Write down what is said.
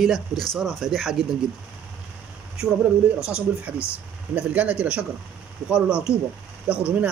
ودي خسارة فادحة جدا جدا. شوف ربنا بيقول إيه، الرسول صلى الله عليه وسلم بيقول في الحديث: ان في الجنة لشجرة يقال لها طوبى يخرج منها.